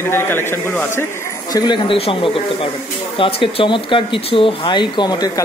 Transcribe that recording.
Sanitary কালেকশনগুলো আছে সেগুলো এখান থেকে সংগ্রহ করতে পারবেন। তো আজকে চমৎকার কিছু হাই কমোডের।